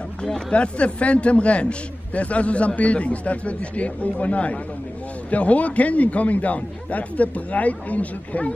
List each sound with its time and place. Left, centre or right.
0.5 s a man's voice: left